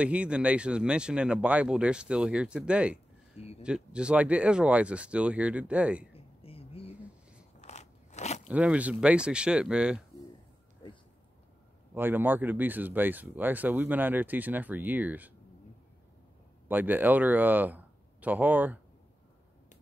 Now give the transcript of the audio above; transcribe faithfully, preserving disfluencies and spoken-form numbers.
The heathen nations mentioned in the Bible, they're still here today. Heathen. Just, just like the Israelites are still here today. Damn heathen. That was just basic shit, man. Yeah, basic. Like the mark of the beast is basic. Like I said, we've been out there teaching that for years. Mm-hmm. Like the elder uh, Tahar,